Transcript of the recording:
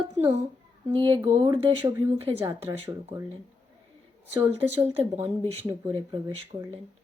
নিয়ে গৌড়দেশ অভিমুখে যাত্রা শুরু করলেন। চলতে চলতে বন বিষ্ণুপুরে প্রবেশ করলেন।